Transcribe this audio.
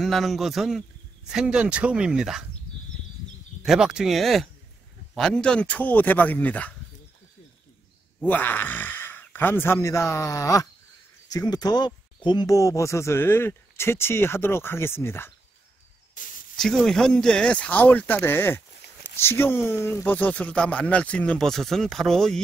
만나는 것은 생전 처음입니다. 대박 중에 완전 초대박입니다. 우와, 감사합니다. 지금부터 곰보버섯을 채취하도록 하겠습니다. 지금 현재 4월 달에 식용버섯으로 다 만날 수 있는 버섯은 바로 이